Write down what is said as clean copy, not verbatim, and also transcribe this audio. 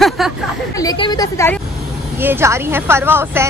लेके भी तो जा रही हूँ। ये जा रही है फरवा हुसैन।